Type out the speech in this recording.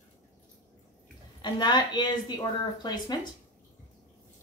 And that is the order of placement.